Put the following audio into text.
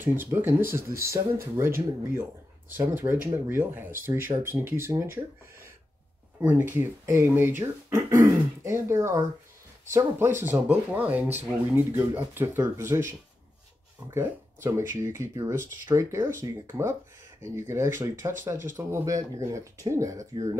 Tunes book, and this is the 7th Regiment Reel. 7th Regiment Reel has 3 sharps in the key signature. We're in the key of A major, and there are several places on both lines where we need to go up to third position. Okay, so make sure you keep your wrist straight there so you can come up and you can actually touch that just a little bit, and you're going to have to tune that. If you're